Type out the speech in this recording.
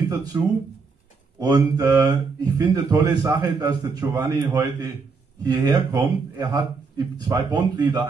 Dazu. Und ich finde tolle Sache, dass der Giovanni heute hierher kommt. Er hat die zwei Bond-Lieder.